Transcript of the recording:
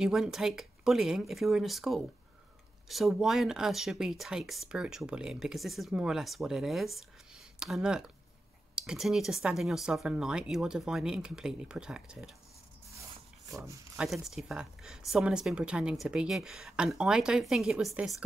You wouldn't take bullying if you were in a school. So why on earth should we take spiritual bullying? Because this is more or less what it is. And look, continue to stand in your sovereign light. You are divinely and completely protected. Identity theft. Someone has been pretending to be you. And I don't think it was this